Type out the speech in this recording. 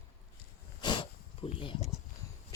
พู้นแหล้ว